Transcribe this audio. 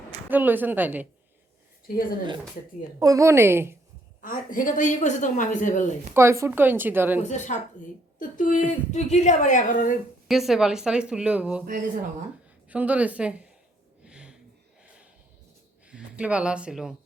লইছেন তাইলে। ঠিক আছে না, ঠিক আছে। ওই বোনে। আর সে কথা ইয়ে কইছে তো মাফি চাইবার লাই। কয় ফুট কয় ইঞ্চি ধরেন? কইছে 7। তো তুই কি আবার 11 রে? ঠিক আছে, বালিশ টালিশ তুললে হইব। হয়ে গেছে রমা। সুন্দর হয়েছে, ভালো আছিল।